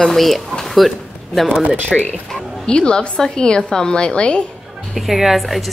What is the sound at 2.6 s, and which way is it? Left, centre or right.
A woman's voice, centre.